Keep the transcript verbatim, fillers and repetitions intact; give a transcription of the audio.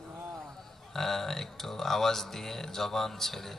হ্যাঁ, একটু আওয়াজ দিয়ে জবান ছেড়ে।